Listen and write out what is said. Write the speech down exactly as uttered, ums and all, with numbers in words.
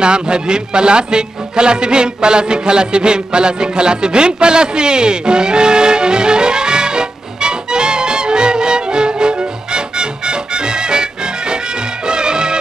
नाम है भीम पलासी, खलासी भीम पलासी, खलासी भीम पलासी, खलासी भीम पलासी।